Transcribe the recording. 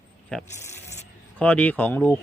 ครับ ข้อดีของรู